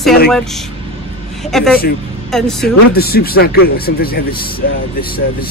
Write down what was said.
Sandwich. Like, soup. And soup. What if the soup's not good? Like sometimes they have this.